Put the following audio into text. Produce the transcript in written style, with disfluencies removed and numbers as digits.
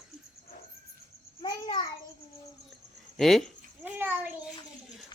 હે?